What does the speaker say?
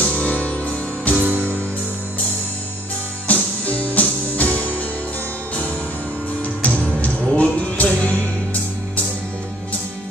What made